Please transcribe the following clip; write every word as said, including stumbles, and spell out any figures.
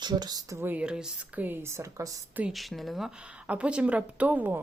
Черствий, різкий, саркастичний, а потім раптово.